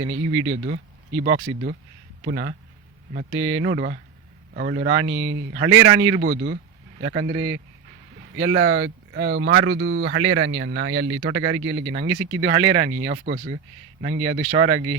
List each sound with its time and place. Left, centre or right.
0.0 s a man's voice: right
2.2 s speech: right
3.3 s a man's voice: right
4.5 s speech: right
4.9 s a man's voice: right
6.2 s speech: right
7.0 s a man's voice: right
9.2 s speech: right
9.5 s a man's voice: right